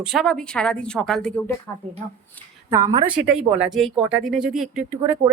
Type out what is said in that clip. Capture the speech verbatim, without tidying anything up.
স্বাভাবিক, সারাদিন সকাল থেকে উঠে খাটে না। তা আমারও সেটাই বলা যে এই কটা দিনে যদি একটু একটু করে করে।